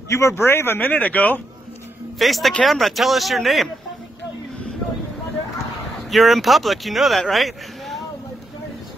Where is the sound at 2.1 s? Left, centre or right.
Centre.